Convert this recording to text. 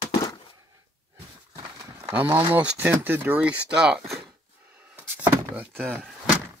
I'm almost tempted to restock, but